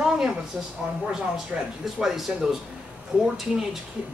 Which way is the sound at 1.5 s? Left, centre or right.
Centre.